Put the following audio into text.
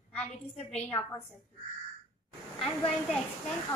and it is the brain of our circuit. I am going to explain